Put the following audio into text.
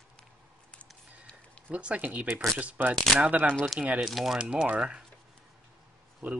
Looks like an eBay purchase, but now that I'm looking at it more and more, what do